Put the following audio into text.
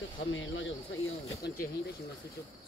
Qhov me lo cov txhob ib cov koj ntse heev tab sis mas xu.